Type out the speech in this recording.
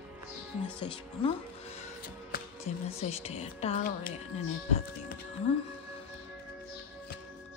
Message ပေါ့နော်။ဒီ message တွေတားတော့ရနည်းနည်းဖတ်ပေးမယ်နော်။